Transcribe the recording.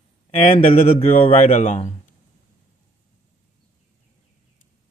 And the little girl right along.